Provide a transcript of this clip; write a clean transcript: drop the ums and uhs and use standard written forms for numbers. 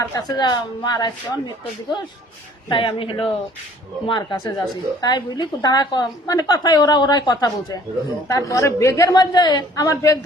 কাছে যা, মার আসছে মৃত্যু দিবস, তাই আমি হলো মার কাছে যাচ্ছি। তাই বুঝলি দাঁড়া, মানে কথায় ওরাই কথা বলছে। তারপরে বেগের মধ্যে আমার বেগ।